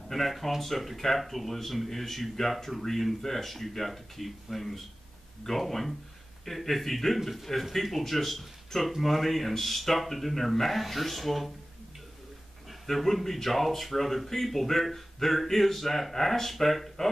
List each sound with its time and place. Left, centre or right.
0.1 s speech: centre
12.8 s speech: centre